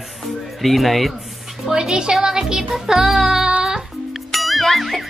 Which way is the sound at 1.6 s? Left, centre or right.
Centre.